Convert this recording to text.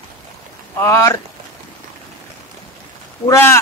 और पूरा।